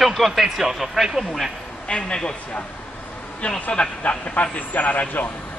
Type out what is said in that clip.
C'è un contenzioso fra il comune e un negoziante. Io non so da che parte stia la ragione.